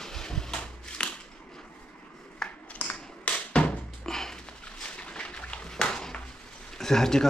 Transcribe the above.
हर जगह।